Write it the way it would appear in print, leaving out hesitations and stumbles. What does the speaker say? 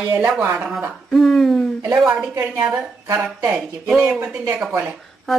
ഇല വാടണതാ. ഇല വാടിക്കഴിഞ്ഞാൽ അത് കറക്റ്റ് ആയിരിക്കും, ഇലയപ്പത്തിന്റെ ഒക്കെ പോലെ.